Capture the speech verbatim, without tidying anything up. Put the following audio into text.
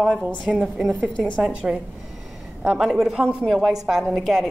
Rivals in the, in the fifteenth century. Um, and it would have hung from your waistband, and again,